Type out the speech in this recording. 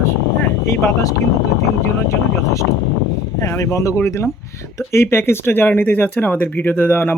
হ্যাঁ, এই বাতাস কিন্তু 2-3 জনের জন্য যথেষ্ট। হ্যাঁ, আমি বন্ধ করে দিলাম। তো এই প্যাকেজটা যারা নিতে যাচ্ছেন আমাদের ভিডিওতে দেওয়া নাম্বার।